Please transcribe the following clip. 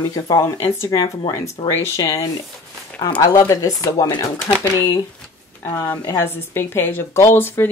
You can follow them on Instagram for more inspiration. I love that this is a woman-owned company. It has this big page of goals for the